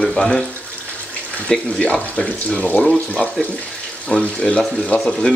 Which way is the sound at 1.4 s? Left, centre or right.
Centre.